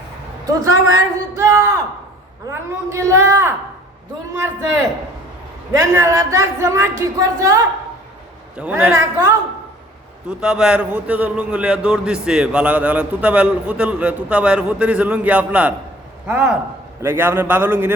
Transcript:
তো ভাইয়ের ভূত আমার লুঙ্গি লয়া দূর মারছে, বেনালা দেখছে না কি করছো? যখন হ্যাঁ কও। তুতা ভাইয়ের ফুতে তো লুঙ্গি লিয়া দৌড় দিচ্ছে, বালা কথা। তুতা ভাইয়ের ফুতে দিছে লুঙ্গি আপনার? হ্যাঁ। তাহলে কি আপনার বাবার লুঙ্গি?